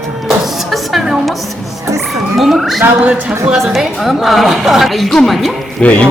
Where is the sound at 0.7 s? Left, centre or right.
Centre.